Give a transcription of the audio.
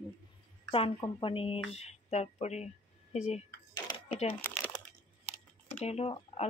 প্রাণ কোম্পানির, তারপরে এই যে এটা এটা হলো।